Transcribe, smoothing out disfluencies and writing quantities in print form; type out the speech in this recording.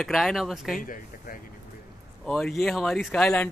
टकराए ना बस कहीं। नहीं जाएगी, टकराएगी नहीं, उड़ जाएगी। और ये हमारी स्काई।